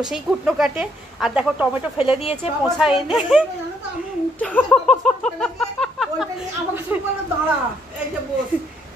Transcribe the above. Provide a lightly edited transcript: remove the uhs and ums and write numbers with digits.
সেই কুটনো কাটে। আর দেখো টমেটো ফেলে দিয়েছে পোছা এনে। আমাকে শুধু বললো দাঁড়া, এই যে বস।